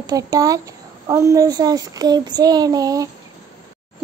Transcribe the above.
ഇഷ്ടപ്പെട്ടാൽ ഒന്ന് സബ്സ്ക്രൈബ് ചെയ്യണേ.